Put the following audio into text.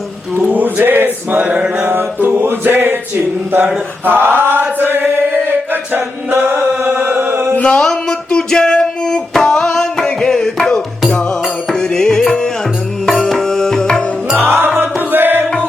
तुझे स्मरण तुझे चिंतन हाच एक छंद. नाम तुझे मुखान घेतो त्यात रे आनंद. नाम तुझे.